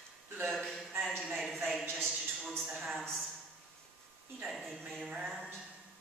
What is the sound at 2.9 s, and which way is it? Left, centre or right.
Speech, centre.